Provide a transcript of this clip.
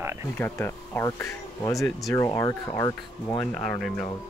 We got the Arc, was it? Zero Arc, Arc 1? I don't even know.